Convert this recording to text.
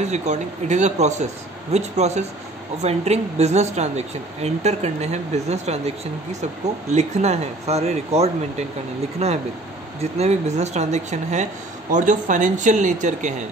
Recording, it is a process. Which process of entering business transaction? Enter करने हैं business transaction की, सबको लिखना है, सारे रिकॉर्ड मेंटेन करने हैं, लिखना है जितने भी बिजनेस ट्रांजेक्शन है और जो फाइनेंशियल नेचर के हैं।